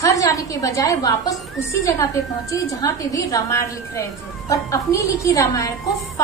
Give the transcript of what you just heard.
घर जाने के बजाय वापस उसी जगह पे पहुंचे जहां पे भी रामायण लिख रहे थे और अपनी लिखी रामायण को।